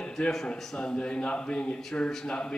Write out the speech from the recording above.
Different Sunday, not being at church, not being